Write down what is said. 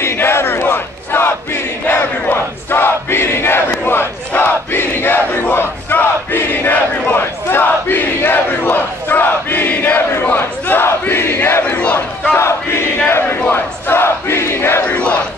Everyone! Stop beating everyone! Stop beating everyone! Stop beating everyone! Stop beating everyone! Stop beating everyone! Stop beating everyone! Stop beating everyone! Stop beating everyone! Stop beating everyone!